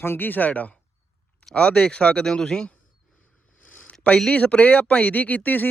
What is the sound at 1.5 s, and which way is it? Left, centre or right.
Speech, left.